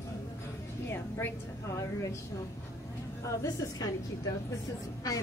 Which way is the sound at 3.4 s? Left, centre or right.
Left.